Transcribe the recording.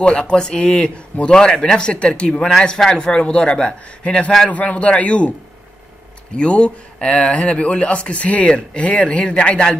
الاقواس إيه؟ مضارع بنفس التركيب. يبقى أنا عايز فاعل وفعل مضارع بقى. هنا فاعل وفعل مضارع you. You هنا بيقول لي asks her، her، her دي عايدة على.